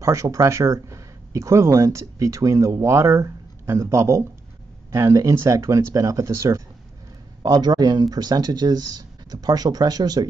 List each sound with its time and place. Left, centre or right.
0.0 s speech: right
7.4 s speech: right